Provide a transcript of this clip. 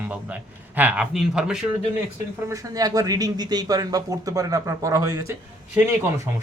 সম্ভব নয়। হ্যাঁ, আপনি ইনফরমেশনের জন্য এক্সট্রা ইনফরমেশন একবার রিডিং দিতেই পারেন বা পড়তে পারেন, আপনার পড়া হয়ে গেছে, সে নিয়ে কোনো সমস্যা।